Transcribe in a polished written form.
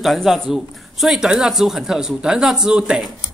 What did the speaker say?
短日照植物，所以短日照植物很特殊，短日照植物得。